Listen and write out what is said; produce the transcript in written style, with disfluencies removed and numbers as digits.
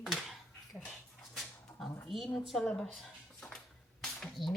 Gosh. Ang init sa labas. Ang init.